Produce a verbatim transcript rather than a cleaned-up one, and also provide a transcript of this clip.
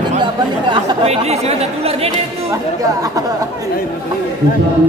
Wih, sekarang tertular Dede itu.